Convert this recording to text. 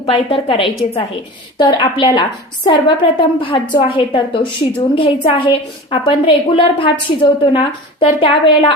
उपाय तर करायचेच आहे. तर आपल्याला सर्वप्रथम भात जो आहे तर तो शिजवून घ्यायचा आहे. आपण रेग्युलर भात शिजवतो ना, तर त्यावेळेला.